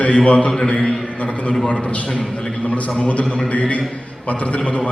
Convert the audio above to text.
യുവാക്കളുടെ ഇടയിൽ നടക്കുന്ന ഒരുപാട് പ്രശ്നങ്ങൾ, അല്ലെങ്കിൽ നമ്മുടെ സമൂഹത്തിൽ നമ്മൾ ഡെയിലി പത്രത്തിലുമൊക്കെ.